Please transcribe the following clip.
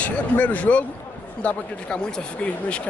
É o primeiro jogo, não dá pra criticar muito, só fica que